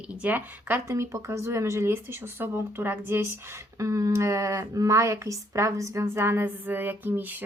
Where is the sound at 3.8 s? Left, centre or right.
Right.